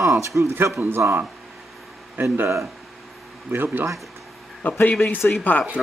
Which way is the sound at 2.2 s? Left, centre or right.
Right.